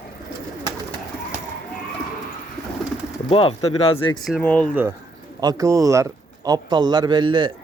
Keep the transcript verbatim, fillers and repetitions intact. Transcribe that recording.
Bu hafta biraz eksilme oldu. Akıllılar, aptallar belli.